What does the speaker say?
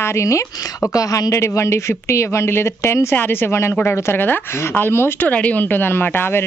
శారీని ఒక 100 ఇవ్వండి, 50 ఇవ్వండి, లేదా 10 శారీస్ ఇవ్వండి అని కూడా అడుగుతారు కదా. ఆల్మోస్ట్ రెడీ ఉంటుంది అనమాట. ఆ.